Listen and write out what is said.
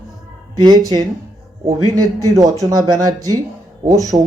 পেয়েছেন অভিনেত্রী রচনা ব্যানার্জি ও।